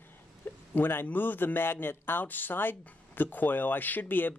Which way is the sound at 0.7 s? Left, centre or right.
Left.